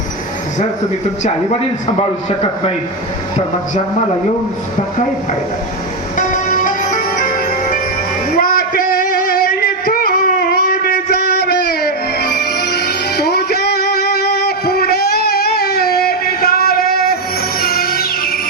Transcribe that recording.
जर तुम्ही तुमचे आई वडील सांभाळू शकत नाही, तर मग जन्माला येऊन सुद्धा काय फायदा? वाटे इथून जावे, तुझ्या पुढे जावे.